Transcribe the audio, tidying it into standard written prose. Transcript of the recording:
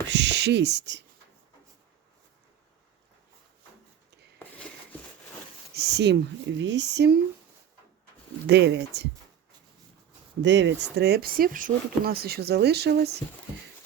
6, 7, 8, 9. 9 стрепсів. Що тут у нас ще залишилось?